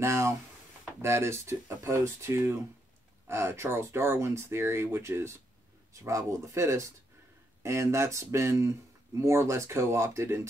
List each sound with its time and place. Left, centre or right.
0.0 s speech: right